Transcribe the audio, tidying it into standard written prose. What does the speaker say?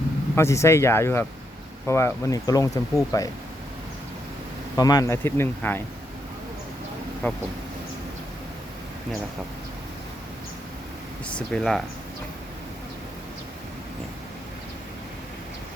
เฮาสิใส่ยาอยู่ครับ เพราะว่าวันนี้ก็ลงแชมพูไป ประมาณอาทิตย์หนึ่งหาย ครับผม เนี่ยแหละครับ อิซาเบลล่า เนี่ย